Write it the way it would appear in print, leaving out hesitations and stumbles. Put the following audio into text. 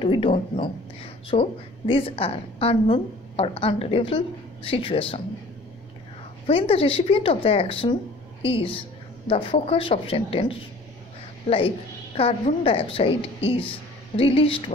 We don't know. So these are unknown or unreal situation. When the recipient of the action is the focus of sentence, like carbon dioxide is released.